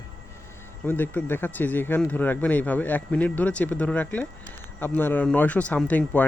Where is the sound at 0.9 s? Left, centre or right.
Centre.